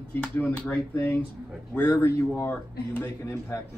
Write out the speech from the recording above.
Keep doing the great things. Wherever you are, you make an impact.